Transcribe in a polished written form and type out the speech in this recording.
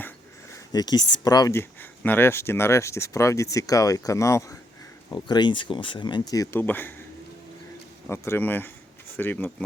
Якийсь справді, нарешті, справді цікавий канал в українському сегменті Ютуба отримує срібну кнопку.